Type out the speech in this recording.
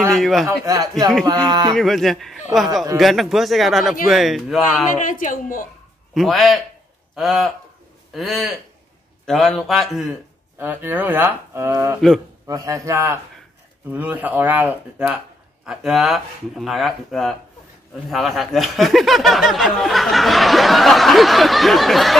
Ini wah. Ini bosnya. Wah, kok ganteng bos ya karo anak buah. Ini Raja Umuk. Pokoknya ini jangan lupa ditiru ya. Loh. Prosesnya dulu seorang tidak ada, sekarang juga salah saja.